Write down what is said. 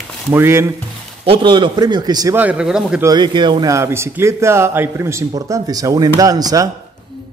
Muy bien. Otro de los premios que se va, recordamos que todavía queda una bicicleta, hay premios importantes aún en danza.